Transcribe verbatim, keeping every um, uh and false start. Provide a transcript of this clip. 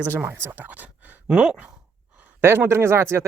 Зажимається отак от. Ну, теж модернізація.